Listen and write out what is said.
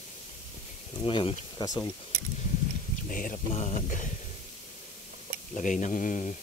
So, ngayon, kaso mahirap mag lagay ng